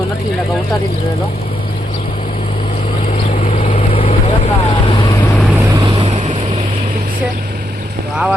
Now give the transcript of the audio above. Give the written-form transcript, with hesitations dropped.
નથી, નકર ઉતારી લીધેલો. ઠીક છે, તો આવા.